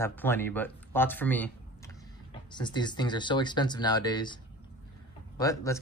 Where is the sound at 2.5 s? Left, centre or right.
Centre.